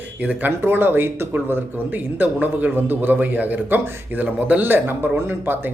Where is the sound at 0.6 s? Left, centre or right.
Right.